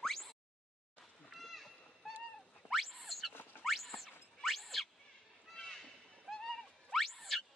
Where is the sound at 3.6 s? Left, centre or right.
Centre.